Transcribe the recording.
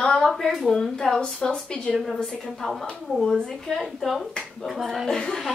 Não é uma pergunta, os fãs pediram pra você cantar uma música, então vamos lá.